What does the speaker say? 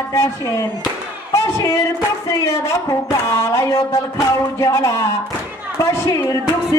Dhasheen Bashiir dugsiyada ku gaalayo dalka u jeclaa Bashiir dugsi.